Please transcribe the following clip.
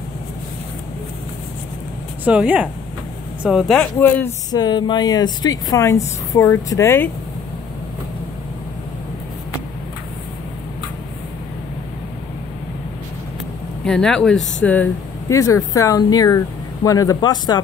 So yeah, so that was my street finds for today. And that was, these are found near one of the bus stops.